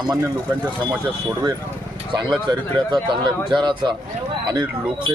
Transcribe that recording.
सामान्य लोकांच्या समस्या सोडवेल, चांगल्या चरित्र्याचा, चांगल्या विचाराचा आणि लोकशाही.